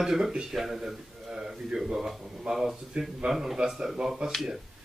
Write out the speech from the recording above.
Hätte wirklich gerne eine Videoüberwachung, um mal herauszufinden, wann und was da überhaupt passiert.